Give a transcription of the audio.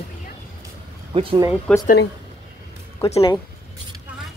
कुछ नहीं, कुछ तो नहीं, कुछ नहीं।